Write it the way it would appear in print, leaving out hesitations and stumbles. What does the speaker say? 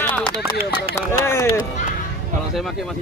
Kalau saya pakai masih.